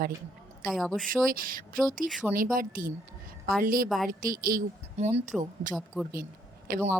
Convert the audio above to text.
পারে। তাই অবশ্যই প্রতি শনিবার দিন পারলে বাড়িতে এই মন্ত্র জপ করবেন এবং।